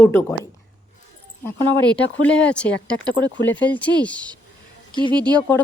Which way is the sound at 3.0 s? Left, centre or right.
Centre.